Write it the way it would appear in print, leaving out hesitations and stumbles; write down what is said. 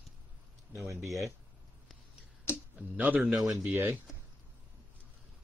No NBA. Another no NBA.